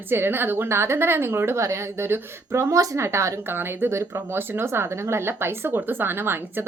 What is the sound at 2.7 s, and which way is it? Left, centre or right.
Speech, right.